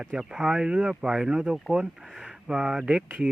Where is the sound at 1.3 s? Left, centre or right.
Right.